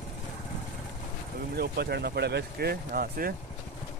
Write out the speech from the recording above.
अभी मुझे ऊपर चढ़ना पड़ेगा इसके यहाँ से।